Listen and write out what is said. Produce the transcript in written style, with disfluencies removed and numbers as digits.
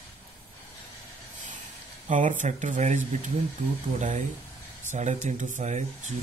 Power factor varies between 2 to 2.5, 3.5 to 5, 0.